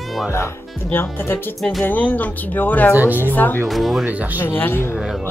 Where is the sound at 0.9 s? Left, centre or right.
Left.